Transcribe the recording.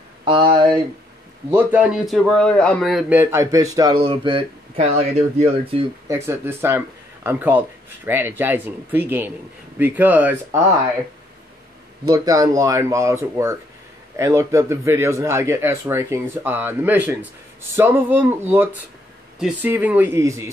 I looked on YouTube earlier. I'm going to admit I bitched out a little bit, kind of like I did with the other two, except this time I'm called strategizing and pre-gaming, because I looked online while I was at work and looked up the videos on how to get S rankings on the missions. Some of them looked deceivingly easy.